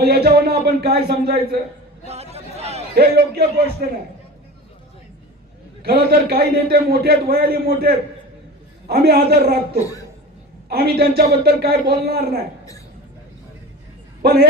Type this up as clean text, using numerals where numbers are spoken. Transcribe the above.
याच्यावरनं आपण काय समजायचं? हे योग्य गोष्ट नाही. खरं तर काही नेते मोठे आहेत, वयाने मोठे आहेत, आम्ही आदर राखतो, आम्ही त्यांच्याबद्दल काय बोलणार नाही, पण हे.